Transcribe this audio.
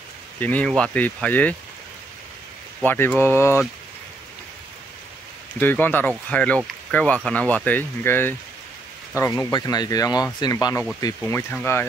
Tini watwi phaiwi, watwi bo 2 ghonta rok hai rok khe wakhana watwi, hingke norok nukbai khna iko yango chini banok bo twi pungwi thangkha.